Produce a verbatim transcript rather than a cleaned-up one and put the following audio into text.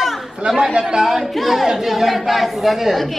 Selamat datang ke Jejantas Udara.